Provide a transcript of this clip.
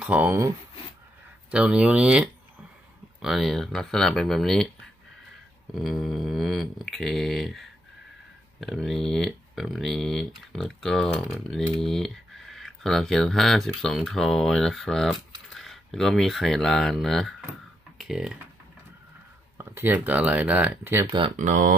ของ เจ้านิ้วนี้ อันนี้ลักษณะเป็นแบบนี้ โอเค แบบนี้แบบนี้แล้วก็แบบนี้ ข้างหลังเขียน52ทอยนะครับ แล้วก็มีไข่ลานนะ โอเค เทียบกับอะไรได้เทียบกับน้